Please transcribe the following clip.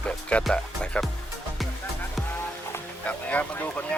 แบบกาตะนะครับ ครับนะครับมาดูผลงาน